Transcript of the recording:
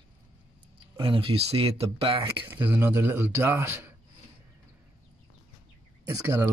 And if you see at the back, there's another little dot. It's got a